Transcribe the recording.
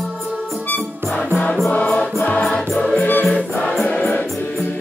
Kana Rwothwa jo Israeli.